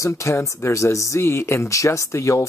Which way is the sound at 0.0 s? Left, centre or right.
Left.